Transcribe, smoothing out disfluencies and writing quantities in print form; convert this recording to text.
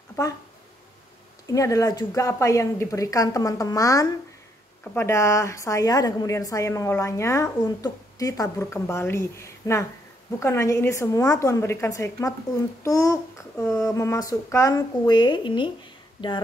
Apa? Ini adalah juga apa yang diberikan teman-teman kepada saya dan kemudian saya mengolahnya untuk ditabur kembali. Nah, bukan hanya ini semua, Tuhan berikan saya hikmat untuk memasukkan kue ini.